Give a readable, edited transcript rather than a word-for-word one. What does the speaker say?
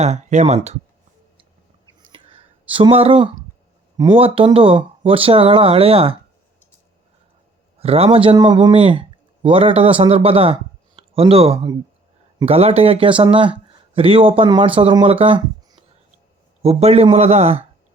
ಹೇಮಂತ್. ಸುಮಾರು 31 ವರ್ಷಗಳ ಹಳೆಯ ರಾಮಜನ್ಮಭೂಮಿ ಹೋರಾಟದ ಸಂದರ್ಭದ ಒಂದು ಗಲಾಟೆಯ ಕೇಸನ್ನು ರೀಓಪನ್ ಮಾಡಿಸೋದ್ರ ಮೂಲಕ ಹುಬ್ಬಳ್ಳಿ ಮೂಲದ.